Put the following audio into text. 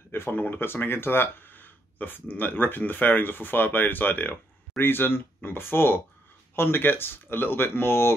If Honda want to put something into that, ripping the fairings off a Fireblade is ideal. Reason number 4, Honda gets a little bit more